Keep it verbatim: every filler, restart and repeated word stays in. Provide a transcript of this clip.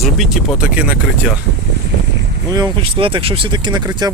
Зробіть, типу, таке накриття. Ну, я вам хочу сказати, якщо всі такі накриття.